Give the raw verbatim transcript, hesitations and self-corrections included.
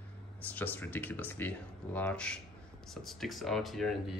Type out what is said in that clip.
It's just ridiculously large. So it sticks out here in the